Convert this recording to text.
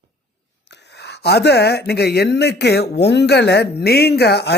அதை நீங்க என்னைக்கு உங்களை நீங்க